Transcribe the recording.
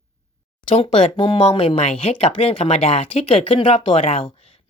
จงเปิดมุมมองใหม่ๆ ให้กับเรื่องธรรมดาที่เกิดขึ้นรอบตัวเรา